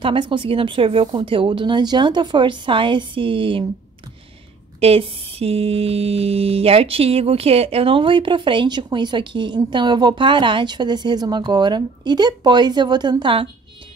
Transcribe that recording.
Tá mais conseguindo absorver o conteúdo. Não adianta forçar esse artigo, que eu não vou ir pra frente com isso aqui. Então, eu vou parar de fazer esse resumo agora. E depois eu vou tentar.